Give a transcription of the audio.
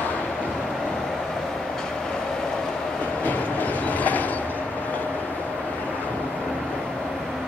(no speech)